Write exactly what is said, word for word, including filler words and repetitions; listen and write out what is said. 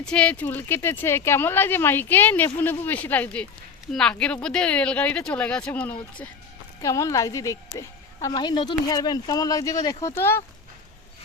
চুল কেটেছে, কেমন লাগছে মাহিকে? নেপু নেপু বেশি লাগছে, নাকের উপর দিয়ে রেলগাড়িটা চলে গেছে মনে হচ্ছে। কেমন লাগছে দেখতে। আর মাহি নতুন হেয়ার ব্যান্ড কেমন লাগছে গো দেখো তো।